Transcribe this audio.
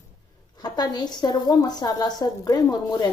हाताने सर्व मसाला सगळे मुरमुऱ्यांना.